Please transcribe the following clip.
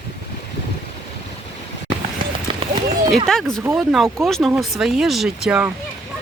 І так згодна, у кожного своє життя.